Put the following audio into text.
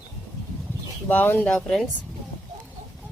బాగుందా ఫ్రెండ్స్?